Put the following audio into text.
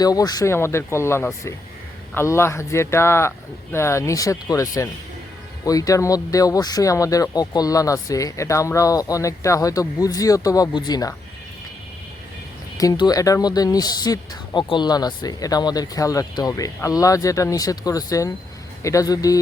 অবশ্যই আমাদের কল্যাণ আছে। আল্লাহ যেটা নিষেধ করেছেন ওইটার মধ্যে অবশ্যই আমাদের অকল্যাণ আছে। এটা আমরা অনেকটা হয়তো বুঝি অথবা বুঝি না, কিন্তু এটার মধ্যে নিশ্চিত অকল্যাণ আছে, এটা আমাদের খেয়াল রাখতে হবে। আল্লাহ যেটা নিষেধ করেছেন এটা যদি